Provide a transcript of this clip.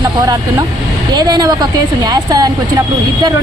పోరాడుతున్నాం. ఏదైనా ఒక కేసు న్యాయస్థానానికి వచ్చినప్పుడు ఇద్దరు.